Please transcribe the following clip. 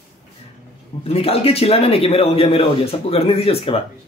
निकाल के चिल्लाना नहीं कि मेरा हो गया, मेरा हो गया, सबको करने दीजिए उसके बाद।